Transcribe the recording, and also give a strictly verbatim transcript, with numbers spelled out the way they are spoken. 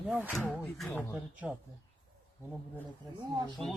Зняв, що ось буде торчати. Воно буде некрасиво.